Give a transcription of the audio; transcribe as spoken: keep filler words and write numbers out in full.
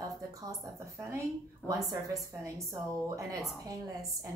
Of the cost of the filling, one surface filling. So, and it's Wow. painless and.